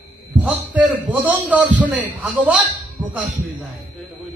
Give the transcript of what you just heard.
ভক্তের বদন দর্শনে ভাগবত প্রকাশ হয়ে যায়।